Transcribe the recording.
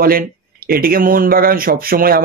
বলেন, এটিকে মোহনবাগান সবসময়।